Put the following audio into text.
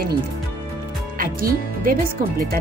Aquí debes completar.